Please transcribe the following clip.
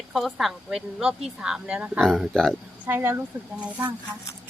เขาสั่งเป็นรอบที่3แล้วนะคะ จะ ใช้แล้วรู้สึกยังไงบ้างคะ?